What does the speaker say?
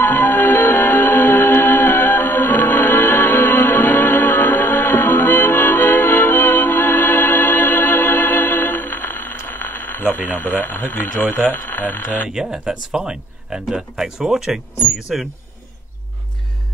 Lovely number that. I hope you enjoyed that, and yeah, that's fine. And thanks for watching. See you soon.